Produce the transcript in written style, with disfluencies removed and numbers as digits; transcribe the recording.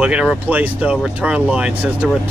We're going to replace the return line since the